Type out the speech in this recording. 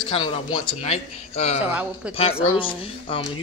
Kind of what I want tonight. So I will put this pot roast. On. You